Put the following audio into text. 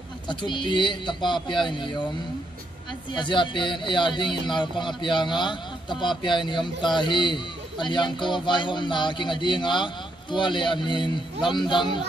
A thupi, Tapa pia in i om. A ziak pen ei a dingin naupang a piang a, tapa pia in i om ta hi. A liangko ah vaihawmna kinga ding a, tua leh a min Lamdang,